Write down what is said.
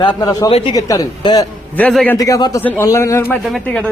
আপনারা সবাই টিকিট কাটেন, যে যেখান থেকে পারতেছেন অনলাইনের মাধ্যমে টিকিট।